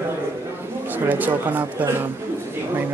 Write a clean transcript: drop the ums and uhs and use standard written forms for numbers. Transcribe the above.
So let's open up the main.